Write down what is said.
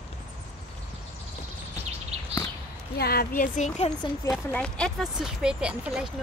Ja, wie ihr sehen könnt, sind wir vielleicht etwas zu spät. Wir hätten vielleicht nur